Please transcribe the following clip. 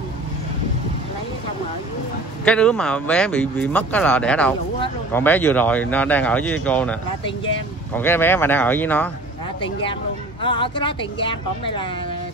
Lấy xong ở dưới. Cái đứa mà bé bị mất đó là đẻ đâu? Còn bé vừa rồi nó đang ở với cô nè. Là Tiền Giang. Còn cái bé mà đang ở với nó là Tiền Giang luôn. Cái đó Tiền Giang, còn đây là.